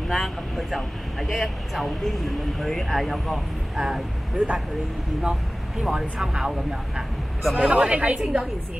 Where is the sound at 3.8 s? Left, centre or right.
Centre.